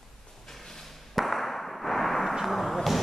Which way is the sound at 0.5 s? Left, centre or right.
Centre.